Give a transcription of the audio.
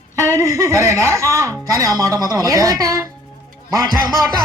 అవును. సరేనా? ఆ. కానీ ఆ మాట మాత్రం ఏ మాట? మాట మాట.